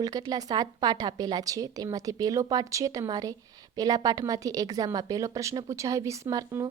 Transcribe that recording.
કુલ કેટલા? 7 પાઠ આપેલા છે. તેમાંથી પહેલો પાઠ છે, તમારે પહેલા પાઠમાંથી એક્ઝામમાં પહેલો પ્રશ્ન પૂછાય 20 માર્કનો.